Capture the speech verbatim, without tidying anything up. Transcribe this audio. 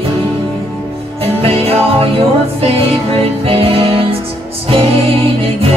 And may all your favorite bands stay together.